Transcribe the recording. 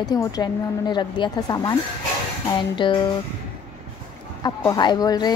थे, वो ट्रेन में उन्होंने रख दिया था सामान। एंड आपको हाय बोल रहे।